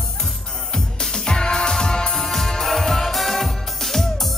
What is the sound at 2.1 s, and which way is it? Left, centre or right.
Music, centre.